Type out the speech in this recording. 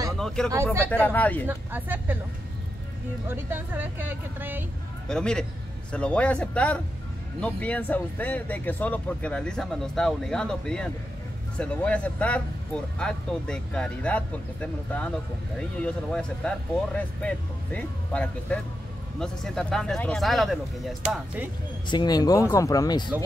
No quiero comprometer a nadie. No, acéptelo. Y ahorita vamos a ver qué trae ahí. Pero mire, se lo voy a aceptar. No piensa usted de que solo porque la Lisa me lo está obligando, pidiendo. Se lo voy a aceptar por acto de caridad, porque usted me lo está dando con cariño. Yo se lo voy a aceptar por respeto, ¿sí? Para que usted no se sienta tan destrozada de lo que ya está, ¿sí? Sin ningún compromiso.